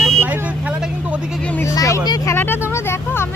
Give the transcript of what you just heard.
লাইটের খেলাটা কিন্তু ওদিকে গিয়ে মিশছে আবার। লাইটের খেলাটা তোমরা দেখো। আমি।